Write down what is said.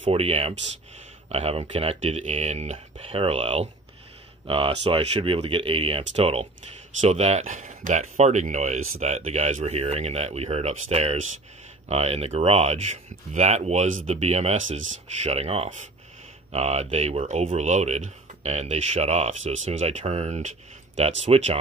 40 amps. I have them connected in parallel, so I should be able to get 80 amps total. So that farting noise that the guys were hearing and that we heard upstairs in the garage, that was the BMSs shutting off. They were overloaded and they shut off. So as soon as I turned that switch on,